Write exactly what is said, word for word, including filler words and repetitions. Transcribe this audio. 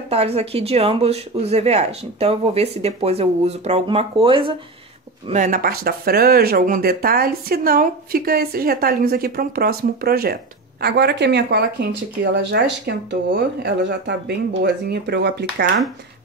Retalhos aqui de ambos os E V As. Então, eu vou ver se depois eu uso pra alguma coisa, né, na parte da franja, algum detalhe. Se não, fica esses retalhinhos aqui pra um próximo projeto. Agora que a minha cola quente aqui, ela já esquentou, ela já tá bem boazinha pra eu aplicar.